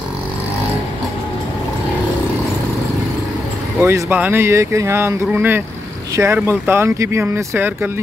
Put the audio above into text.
और इस बहाने ये कि यहाँ अंदरून शहर मुल्तान की भी हमने सैर कर ली।